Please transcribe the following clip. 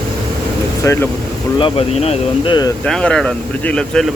Left சைடில் ஃபுல்லாக பார்த்தீங்கன்னா இது வந்து தேங்காய் அந்த பிரிட்ஜுக்கு லெஃப்ட் சைடில்.